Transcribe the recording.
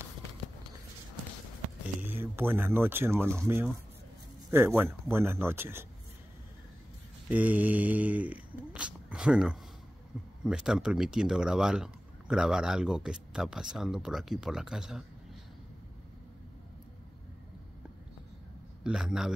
Buenas noches, hermanos míos. Bueno, buenas noches. Bueno, me están permitiendo grabar algo que está pasando por aquí, por la casa. Las naves.